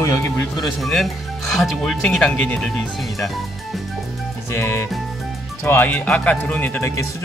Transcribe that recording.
여기 물그릇에는 아직 올챙이 단계인 애들도 있습니다. 이제 저 아이 아까 들어온 애들에게